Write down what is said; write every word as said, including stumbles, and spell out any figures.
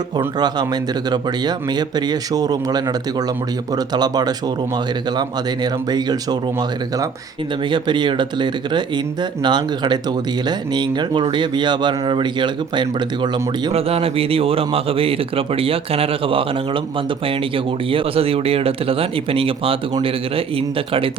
ஒன்றாக அமைந்திருக்கிறபடியாக மிகப்பெரிய ஷோரூம்களை நடத்தி கொள்ள முடியும். ஒரு தளபாட ஷோரூமாக இருக்கலாம், அதே நேரம் வெஹிக்கிள் ஷோரூமாக இருக்கலாம். இந்த மிகப்பெரிய இடத்துல இருக்கிற இந்த நான்கு கடை தொகுதியில் நீங்கள் உங்களுடைய வியாபார நடவடிக்கைகளுக்கு பயன்படுத்தி கொள்ள முடியும். பிரதான வீதி ஓரமாகவே இருக்கிறபடியாக கனரக வாகனங்களும் வந்து பயணிக்கக்கூடிய வசதியுடைய இடத்துல தான் இப்போ நீங்கள் பார்த்து கொண்டிருக்கிற இந்த கடை.